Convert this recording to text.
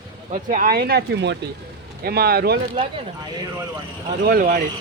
પછી આ એનાથી મોટી, એમાં રોલ જ લાગે ને? આ રોલ વાળી.